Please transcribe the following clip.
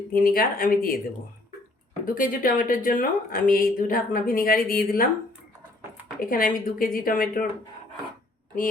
Vinegar আমি দিয়ে দেব। 2 KG টমেটোর জন্য আমি এই 2 ঢাকনা ভিনিগারই দিয়ে দিলাম। এখানে আমি 2 কেজি টমেটোর নিয়ে।